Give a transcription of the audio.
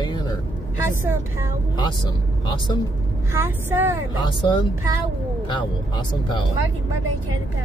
Or Hassan Powell. Hassan. Hassan? Hassan. Hassan Powell. Powell. Hassan Powell. Marky Monday, Katie Powell.